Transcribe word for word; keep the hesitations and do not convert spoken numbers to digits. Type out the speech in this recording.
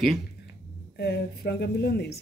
Eh, Fråga Miloni.